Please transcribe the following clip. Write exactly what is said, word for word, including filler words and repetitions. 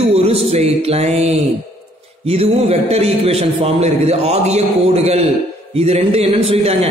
ஒரு straight line. இதுவும் vector equation ஃபார்ம்ல இருக்குது. ஆகிய கோடுகள் இது ரெண்டு என்னன்னு சொல்லிட்டாங்க.